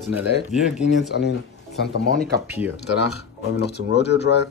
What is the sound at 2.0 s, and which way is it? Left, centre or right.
Speech, right.